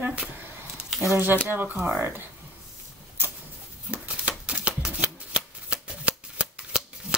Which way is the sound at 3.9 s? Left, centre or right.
Right.